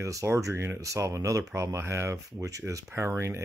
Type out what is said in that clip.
This larger unit to solve another problem I have, which is powering